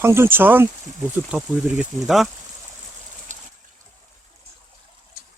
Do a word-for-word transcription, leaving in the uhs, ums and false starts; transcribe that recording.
황둔천 모습 더 보여드리겠습니다.